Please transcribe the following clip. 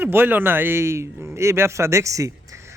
বইল না, এই ব্যবসা দেখছি।